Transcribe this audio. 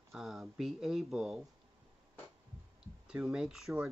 be able to make sure